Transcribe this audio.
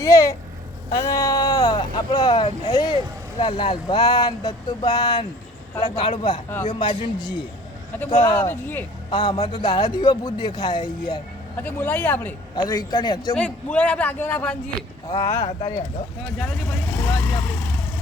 એ અને આપણો નહીં પેલા લાલભાન, દત્તુભાન, પેલા કાળુભા, એ બાજુ જઈએ. હા, તો બોલાવો, આપણે જઈએ. હા, આમાં તો દાડા દીવો ભૂત દેખાય યાર. હા, તો બોલાવીએ આપણે. આ તો ઈકણે હેડજો. નહીં, બોલાવીએ આપણે, આગળ ના ફાન જઈએ. હા, તારી હેડો. જ્યારે છે પછી બોલાવીએ આપણે.